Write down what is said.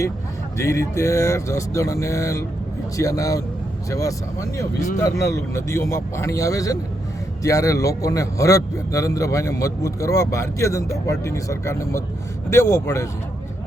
જે રીતે જસદણ અને વિછિયાના જેવા સામાન્ય વિસ્તારના નદીઓમાં પાણી આવે છે ને, ત્યારે લોકોને હરખ નરેન્દ્રભાઈને મજબૂત કરવા ભારતીય જનતા પાર્ટીની સરકારને મત દેવો પડે છે.